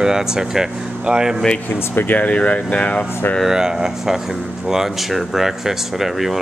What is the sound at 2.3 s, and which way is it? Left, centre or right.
Speech, left.